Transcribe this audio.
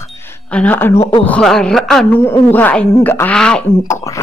Ana anu ukhar anu.